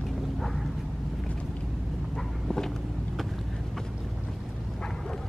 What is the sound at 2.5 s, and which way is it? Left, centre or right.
Vehicle, centre.